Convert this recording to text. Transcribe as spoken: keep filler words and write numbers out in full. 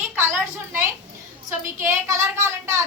Colours ఉన్నాయి. So మీకు ఏ colour కావాలంటే.